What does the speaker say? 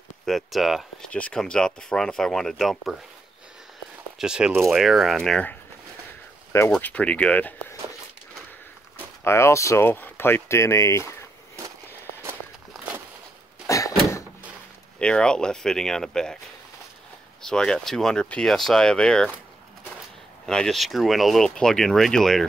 that just comes out the front if I want to dump or just hit a little air on there. That works pretty good. I also piped in a air outlet fitting on the back. So I got 200 PSI of air, and I just screw in a little plug-in regulator.